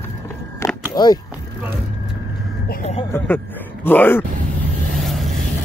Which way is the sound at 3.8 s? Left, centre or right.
Centre.